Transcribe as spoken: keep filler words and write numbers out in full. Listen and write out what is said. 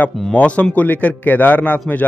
आप मौसम को लेकर केदारनाथ में जा।